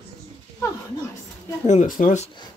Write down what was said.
Oh, nice. Yeah. Yeah, that's nice.